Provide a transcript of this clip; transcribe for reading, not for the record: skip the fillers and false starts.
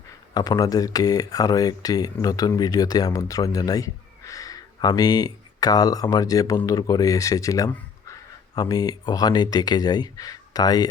আপনাদেরকে আরও একটি নতুন ভিডিওতে আমন্ত্রণ জানাই। আমি কাল আমার যে বন্ধুর ঘরে এসেছিলাম, আমি ওখানেই থেকে যাই, তাই।